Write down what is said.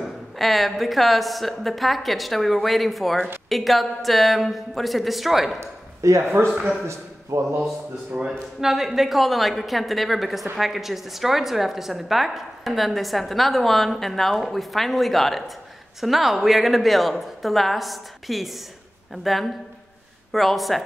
Because the package that we were waiting for, it got, what do you say, destroyed. Yeah, first got this, well, lost, destroyed. No, they called and like, we can't deliver because the package is destroyed, so we have to send it back. And then they sent another one, and now we finally got it. So now we are gonna build the last piece, and then we're all set.